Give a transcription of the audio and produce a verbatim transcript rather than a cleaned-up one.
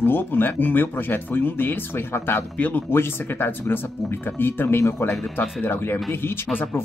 Globo, né? O meu projeto foi um deles, foi relatado pelo hoje secretário de Segurança Pública e também meu colega deputado federal Guilherme Derrite. Nós aprovamos